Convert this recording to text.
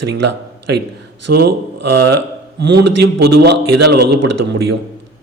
சரிங்களா? Right. So மூணுத்தையும் பொதுவாக எதால் வகுப்படுத்த முடியும்?